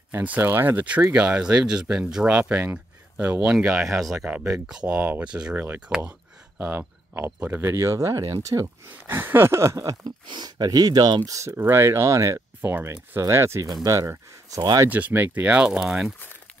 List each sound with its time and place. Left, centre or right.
0.4 s speech: right
2.6 s a sound: right
3.5 s speech: centre
4.9 s speech: right
7.7 s speech: right
9.0 s speech: right
10.2 s speech: right
11.3 s speech: right
14.6 s speech: right
14.9 s speech: centre